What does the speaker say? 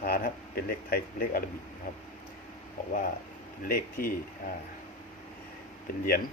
คานะครับ เป็นเลขไทยกับเลขอาราบิกนะครับ บอกว่าเป็นเลขที่ เป็นเหรียญ